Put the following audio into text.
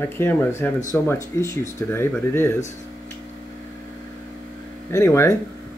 My camera is having so much issues today, but it is. Anyway,